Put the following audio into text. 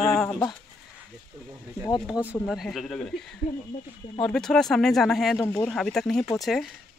बहुत बहुत सुंदर है। और भी थोड़ा सामने जाना है डुम्बुर, अभी तक नहीं पहुँचे।